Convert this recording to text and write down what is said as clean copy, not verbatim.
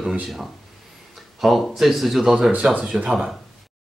东西哈。好，这次就到这儿，下次学踏板。